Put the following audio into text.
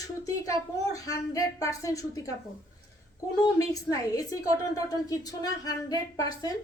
সুতি কাপড়, 100% সুতি কাপড়, কোনো মিক্স নাই, এসি কটন টটন কিচ্ছু না, 100%।